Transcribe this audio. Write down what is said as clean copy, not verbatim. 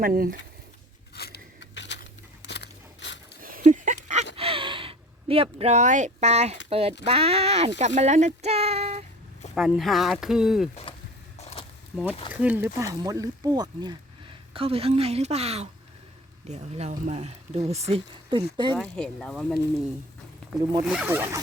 มัน เรียบร้อยไปเปิดบ้านกลับมาแล้วนะจ๊ะ ปัญหาคือ มดขึ้นหรือเปล่ามดหรือปวกเนี่ย เข้าไปข้างในหรือเปล่า เดี๋ยวเรามาดูสิตื่นเต้นก็เห็นแล้วว่ามันมีไม่รู้มดหรือปวก